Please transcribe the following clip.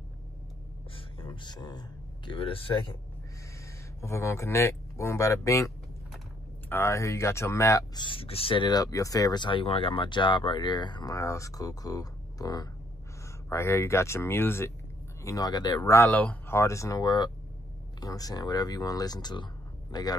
You know what I'm saying? Give it a second. If we're gonna connect, boom, bada bing. All right, here you got your maps. You can set it up, your favorites, how you want. I got my job right there, my house, cool, cool, boom. Right here, you got your music. You know, I got that Rollo, hardest in the world. You know what I'm saying? Whatever you want to listen to. They got